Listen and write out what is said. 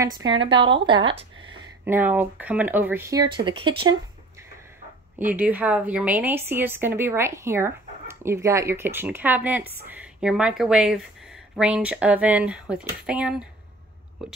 Transparent about all that. Now coming over here to the kitchen, you do have your main AC is going to be right here. You've got your kitchen cabinets, your microwave, range oven with your fan, which